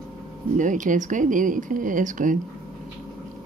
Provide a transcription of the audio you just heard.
ఇట్లా వేసుకొని దీన్ని ఇట్లా వేసుకోండి.